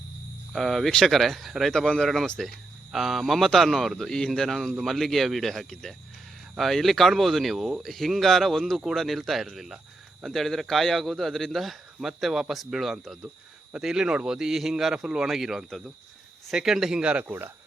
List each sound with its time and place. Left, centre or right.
0.5 s a man's voice: centre
1.7 s speech: centre
2.4 s a man's voice: centre; by 17.3 s right